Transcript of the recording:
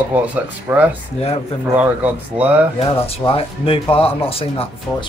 Hogwarts Express. Yeah, we've been through Aragog's Lair. Yeah, that's right. New part, I've not seen that before. It's